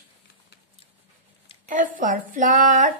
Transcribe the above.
F for flower.